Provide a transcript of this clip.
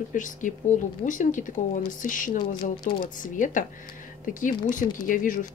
Суперские полубусинки такого насыщенного золотого цвета. Такие бусинки я вижу.